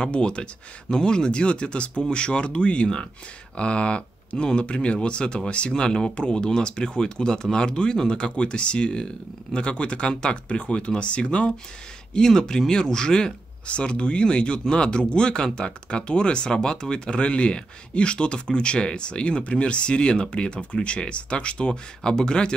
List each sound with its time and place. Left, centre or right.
0.0 s speech: left
12.1 s speech: centre
13.7 s speech: left